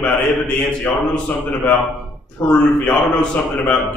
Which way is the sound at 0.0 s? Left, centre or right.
Centre.